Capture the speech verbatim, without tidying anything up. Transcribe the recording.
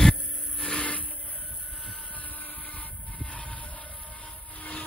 (no speech)